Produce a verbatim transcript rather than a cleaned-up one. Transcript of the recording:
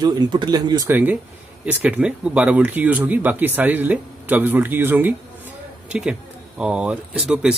जो input relay हम use करेंगे इस किट में वो बारह वोल्ट की यूज़ होगी, बाकी सारी रिले चौबीस वोल्ट की यूज़ होंगी, ठीक है। और इस दो।